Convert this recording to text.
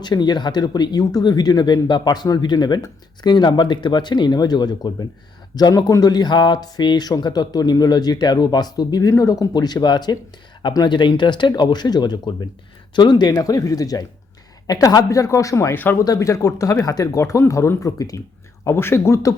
নিজের হাতের উপরে ইউটিউবে ভিডিও নেবেন বা পার্সোনাল ভিডিও নেবেন, স্ক্রিনে নাম্বার দেখতে পাচ্ছেন, এই নাম্বারে যোগাযোগ করবেন। জন্মকুণ্ডলী, হাত, ফেস, সংখ্যাতত্ত্ব, নিউমোরোলজি, ট্যারো, বাস্তু বিভিন্ন রকম পরিষেবা আছে। আপনারা যেটা ইন্টারেস্টেড অবশ্যই যোগাযোগ করবেন। চলুন দেরি না করে ভিডিওতে যাই। একটা হাত বিচার করার সময় সর্বদা বিচার করতে হবে হাতের গঠন, ধরন, প্রকৃতি অবশ্যই গুরুত্বপূর্ণ।